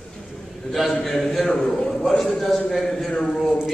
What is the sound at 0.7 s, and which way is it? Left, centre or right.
A man's voice, centre.